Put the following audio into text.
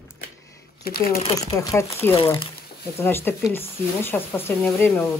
Теперь вот то, что я хотела. Это значит апельсины. Сейчас в последнее время вот.